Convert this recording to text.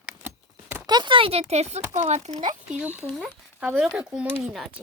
됐어, 이제 됐을 것 같은데? 뒤로 보면? 봐봐, 이렇게 구멍이 나지.